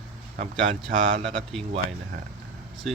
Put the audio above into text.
ทำการชาร์จแล้วก็ทิ้งไว้นะฮะ ซึ่ง